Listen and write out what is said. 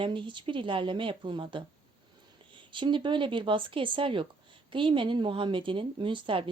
Önemli hiçbir ilerleme yapılmadı. Şimdi böyle bir baskı eser yok. Guyme'nin Muhammed'inin Münster.